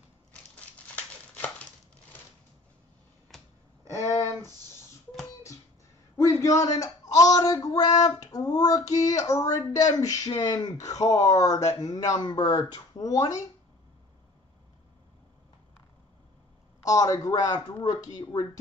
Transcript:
And sweet. We've got an autographed rookie redemption card number 20. Autographed rookie redemption.